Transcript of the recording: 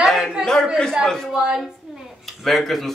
And Merry Christmas, everyone. Merry Christmas.